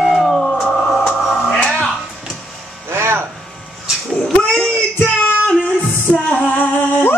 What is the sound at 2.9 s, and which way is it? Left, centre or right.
Music, right.